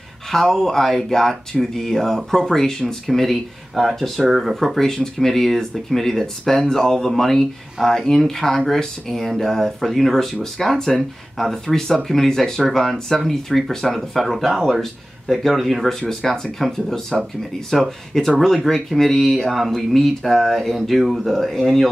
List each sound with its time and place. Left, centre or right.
0.3 s speech: centre
4.7 s speech: centre